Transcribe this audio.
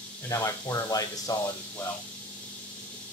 And now my corner light is solid as well.